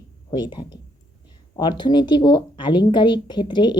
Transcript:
হয়ে থাকে। অর্থনৈতিক ও আলংকারিক ক্ষেত্রে।